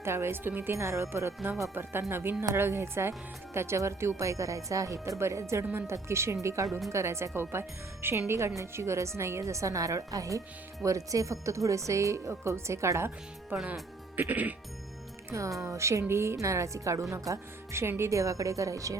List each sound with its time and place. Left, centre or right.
0.0 s speech: right
6.7 s speech: centre
6.9 s speech: right
13.5 s speech: right
14.2 s music: right
15.4 s speech: right